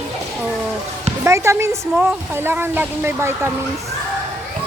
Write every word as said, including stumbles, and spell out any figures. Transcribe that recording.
Oo. Vitamins mo. Kailangan laging may vitamins.